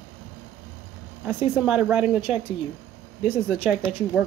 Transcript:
I see somebody writing a check to you. This is a check that you work.